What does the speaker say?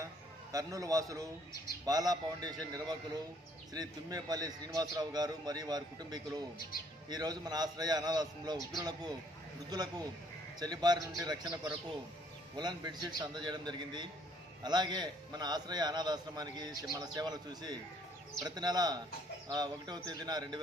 కర్నూలు వాసులు, బాలా ఫౌండేషన్ నిర్వాహకులు శ్రీ తుమ్మేపల్లి శ్రీనివాసరావు గారు మరియు వారి కుటుంబీకులు ఈరోజు మన ఆశ్రయ అనాథాశ్రమంలో వృద్ధులకు చలిబారి నుండి రక్షణ కొరకు ఉలన్ బెడ్షీట్స్ అందజేయడం జరిగింది. అలాగే మన ఆశ్రయ అనాథాశ్రమానికి మన సేవలు చూసి ప్రతి నెల 1వ తేదీన 2000.